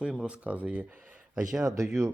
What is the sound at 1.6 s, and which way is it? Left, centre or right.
Speech, right.